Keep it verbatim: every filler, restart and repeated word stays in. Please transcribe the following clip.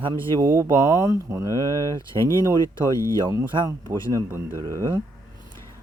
삼십오 번 오늘 쟁이놀이터 이 영상 보시는 분들은.